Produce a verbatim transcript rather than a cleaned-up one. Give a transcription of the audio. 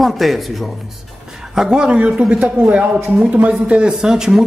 Acontece, jovens? Agora o YouTube está com um layout muito mais interessante, muito